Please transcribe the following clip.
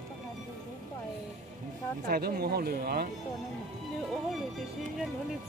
Ntxhais twb mus hauj lwm os. Nws ua hauj lwm tiam sis yog nuav nws